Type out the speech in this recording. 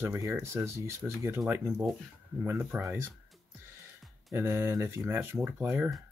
Over here it says you're supposed to get a lightning bolt and win the prize. And then if you match multiplier,